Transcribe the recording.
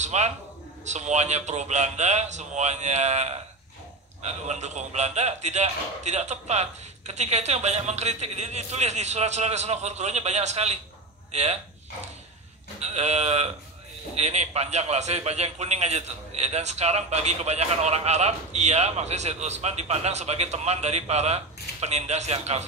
Utsman semuanya pro Belanda, semuanya mendukung Belanda, tidak tepat. Ketika itu yang banyak mengkritik, ini ditulis di surat-surat Snouck Hurgronje banyak sekali, ya. Ini panjang lah, saya baca yang kuning aja tuh. Ya, dan sekarang bagi kebanyakan orang Arab, ia maksudnya Sayyid Utsman dipandang sebagai teman dari para penindas yang kafir.